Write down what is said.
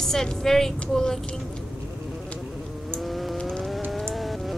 Said, very cool looking.